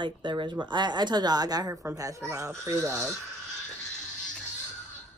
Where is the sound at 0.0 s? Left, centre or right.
Right.